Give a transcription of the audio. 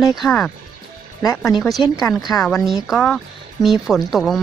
เลยค่ะ และวันนี้ก็เช่นกันค่ะ วันนี้ก็มีฝนตกลง